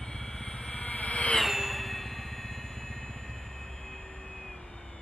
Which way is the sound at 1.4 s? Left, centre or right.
Centre.